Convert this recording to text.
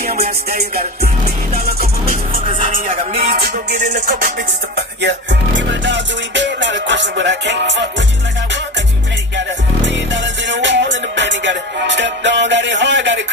I got $1 million couple bitches fuckers and I got millions to go get in a couple bitches to fuck. Yeah, keep my dog till he dead, not a question, but I can't fuck with you like I want, 'cause you ready. Got $1 million in the wall in the bed, got it stepped on, got it hard, got it.